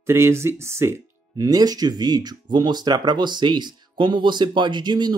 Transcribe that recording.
13C. Neste vídeo, vou mostrar para vocês como você pode diminuir